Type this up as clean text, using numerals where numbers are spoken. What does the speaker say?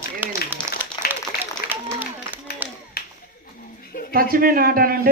Touch me not అని అంటే.